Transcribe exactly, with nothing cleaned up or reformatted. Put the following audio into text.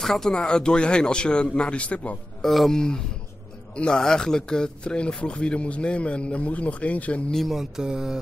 Gaat er nou door je heen als je naar die stip loopt? Um, nou, eigenlijk, uh, trainer vroeg wie er moest nemen en er moest nog eentje en niemand uh,